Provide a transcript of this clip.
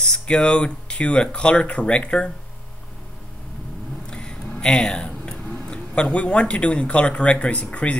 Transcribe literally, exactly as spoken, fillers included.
Go to a color corrector, and what we want to do in color corrector is increase